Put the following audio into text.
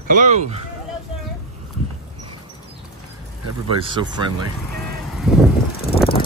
Hello. Hello, sir. Everybody's so friendly.